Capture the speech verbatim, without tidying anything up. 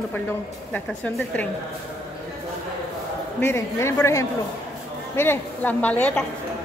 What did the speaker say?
Perdón, la estación del tren. Miren, miren por ejemplo, miren las maletas.